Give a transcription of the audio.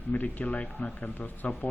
మీరు ఇచ్చే లైక్ నాకు ఎంతో సపోర్ట్.